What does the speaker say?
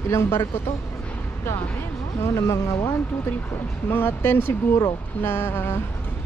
Ilang barko to? Dami, no? No, na mga 1, 2, 3, 4, mga 10 siguro na.